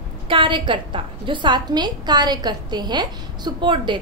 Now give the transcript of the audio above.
कार्यकर्ता, जो साथ में कार्य करते हैं, सपोर्ट देते।